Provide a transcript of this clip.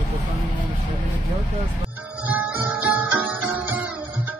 دوستان ما مشتری زیاد است.